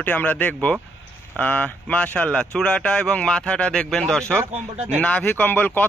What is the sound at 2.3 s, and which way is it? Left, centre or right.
Speech, centre.